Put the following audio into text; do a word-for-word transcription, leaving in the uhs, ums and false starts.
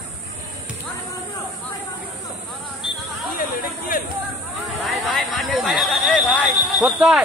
কোথায়?